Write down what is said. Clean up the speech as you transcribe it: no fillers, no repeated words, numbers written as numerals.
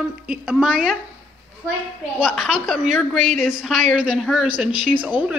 Maya? Fourth grade. Well, how come your grade is higher than hers and she's older